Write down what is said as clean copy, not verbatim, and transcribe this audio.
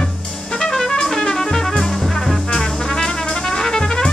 (no speech)